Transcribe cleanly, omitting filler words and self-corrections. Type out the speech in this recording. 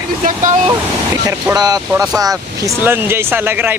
सकता हूँ। इधर थोड़ा थोड़ा सा फिसलन जैसा लग रहा है।